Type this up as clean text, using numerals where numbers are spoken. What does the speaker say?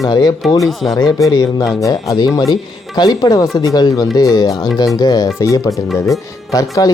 நிறைய போலீஸ் நிறைய பேர் இருந்தாங்க. அதே மாதிரி கழிப்பட வசதிகள் வந்து அங்கங்கே செய்யப்பட்டிருந்தது. தற்காலிக.